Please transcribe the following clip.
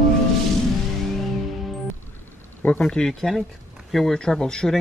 Welcome to YouCanic. Here we're troubleshooting.